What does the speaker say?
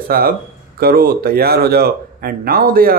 अब करो, तैयार हो जाओ। And now they are.